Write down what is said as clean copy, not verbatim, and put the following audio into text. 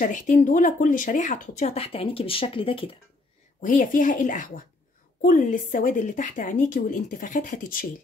الشريحتين دول كل شريحة هتحطيها تحت عينيكي بالشكل ده كده، وهي فيها القهوة. كل السواد اللي تحت عينيكي والانتفاخات هتتشيل.